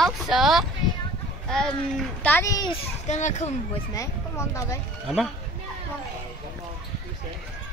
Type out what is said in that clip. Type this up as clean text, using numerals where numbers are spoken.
So, Daddy's gonna come with me. Come on, Daddy. Am I? Come on.